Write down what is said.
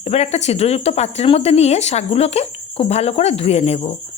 এবার একটা ছিদ্রযুক্ত পাত্রের মধ্যে নিয়ে শাকগুলোকে খুব ভালো করে ধুয়ে নেব।